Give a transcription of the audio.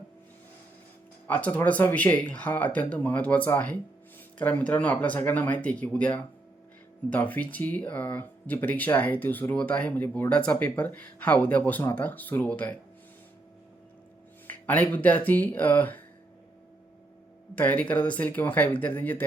आजचा थोडासा विषय हा अत्यंत महत्त्वाचा आहे, कारण मित्रांनो, आपल्या सगळ्यांना माहिती आहे की उद्या दहावीची जी परीक्षा आहे ती सुरू होत आहे, म्हणजे बोर्डाचा पेपर हा उद्यापासून आता सुरू होत आहे. अनेक विद्यार्थी तयारी करत असेल किंवा काही विद्यार्थ्यांची.